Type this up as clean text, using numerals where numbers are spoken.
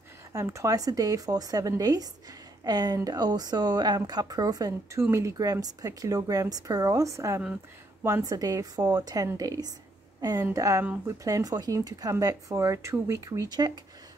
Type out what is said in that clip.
Twice a day for 7 days, and also carprofen 2 milligrams per kilograms per os once a day for 10 days. And we plan for him to come back for a 2-week recheck.